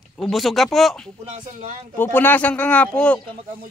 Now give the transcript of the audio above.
Ubusog ka po. Pupunasan lang. Pupunasan ka nga po. Hindi ka mag-amoy.